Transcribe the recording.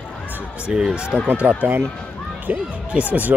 Vocês estão contratando. Quem são esses